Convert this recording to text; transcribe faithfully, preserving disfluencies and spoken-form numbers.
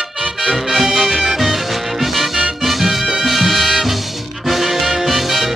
(no speech)